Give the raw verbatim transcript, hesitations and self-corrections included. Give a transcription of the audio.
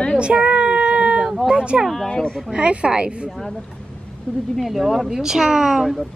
Tchau. Dá tchau. High five. Tudo de melhor, viu? Tchau.